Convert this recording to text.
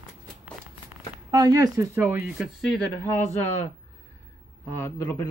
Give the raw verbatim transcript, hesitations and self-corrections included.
Uh, yes, so you can see that it has a, a little bit.